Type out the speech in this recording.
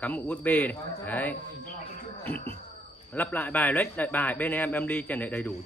Cắm USB này. Đấy. Lắp lại bài, lấy lại bài, bên em đi cho này đầy đủ.